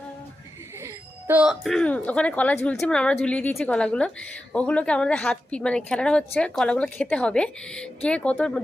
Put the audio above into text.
তো ওখানে কলা ঝুলছে, মানে আমরা ঝুলিয়ে দিয়েছি কলাগুলো। ওগুলোকে আমাদের হাত মানে খেলাটা হচ্ছে কলাগুলো খেতে হবে, কে কত।